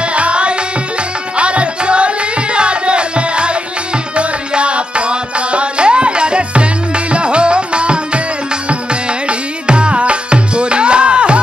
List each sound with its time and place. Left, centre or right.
0.0 s music: right
9.3 s music: right